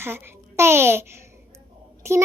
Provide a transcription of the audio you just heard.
คะ แต่ ที่